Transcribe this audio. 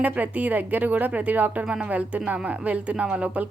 ప్రతి దగ్గర కూడా ప్రతి డాక్టర్ మనం వెళ్తున్నామా లోపలికి.